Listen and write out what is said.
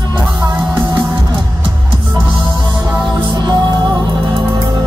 Slow, slow.